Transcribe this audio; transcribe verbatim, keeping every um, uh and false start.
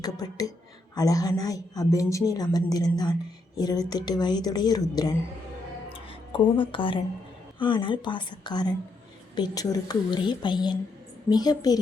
பட்டு அழகனாய் அப்பெஞ்சினில் அமர்ந்திருந்தான் இருபத்தெட்டு வயதுடைய ருத்ரன். கோபக்காரன். ஆனால் பாசக்காரன். பெற்றோருக்கு ஒரே பையன். மிகப்பெரிய.